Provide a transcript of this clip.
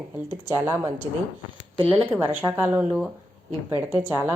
హెల్త్కి చాలా మంచిది. పిల్లలకి వర్షాకాలంలో ఇవి పెడితే చాలా.